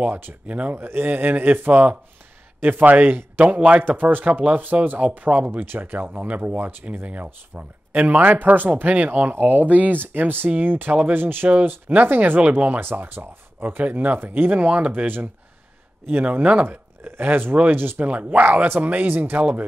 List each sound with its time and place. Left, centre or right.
0.0 s speech: right
0.5 s speech: right
0.7 s speech: right
3.4 s speech: right
3.8 s speech: right
14.6 s speech: right
14.9 s speech: right
18.0 s speech: right
19.3 s speech: right